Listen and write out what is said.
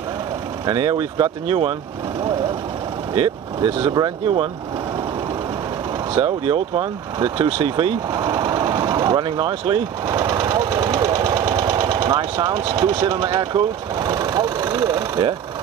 And here we've got the new one. Yep, this is a brand new one. So the old one, the 2CV, running nicely. Nice sounds, two-cylinder air-cooled. Yeah.